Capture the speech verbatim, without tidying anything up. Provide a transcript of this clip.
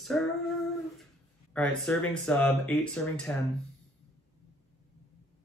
Serve. All right, serving sub, eight serving ten.